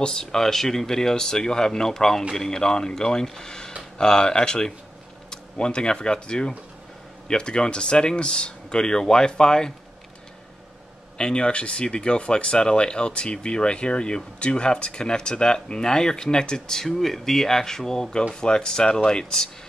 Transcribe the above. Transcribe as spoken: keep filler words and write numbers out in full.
Uh, shooting videos, so you'll have no problem getting it on and going. Uh, actually, one thing I forgot to do, you have to go into settings, go to your Wi-Fi, and you actually see the GoFlex Satellite L T V right here. You do have to connect to that. Now you're connected to the actual GoFlex Satellite.